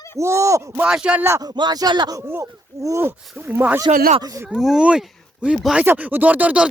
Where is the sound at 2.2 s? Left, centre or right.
Right.